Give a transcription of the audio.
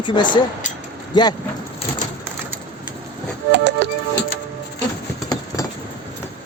Kümesi. Gel.